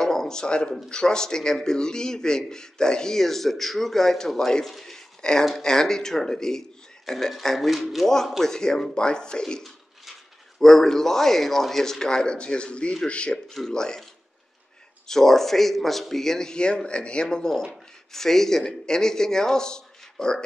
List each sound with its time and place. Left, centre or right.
0.0 s a sound: centre
0.8 s a man's voice: centre
10.6 s a man's voice: centre
15.0 s a man's voice: centre